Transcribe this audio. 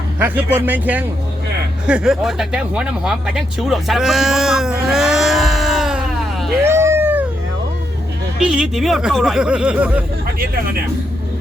ฮะคือปนแมงแคง โอ้ตั้งแต่หัวน้ำหอมกับยังฉิวดอกสารพัดที่บ่มัก อีหลีติมี900คนอีหลีบ่ พันเอ็ดแล้วเนี่ย